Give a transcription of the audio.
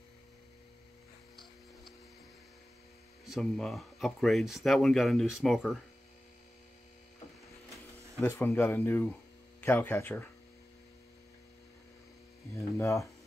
Some upgrades. That one got a new smoker. This one got a new cowcatcher. And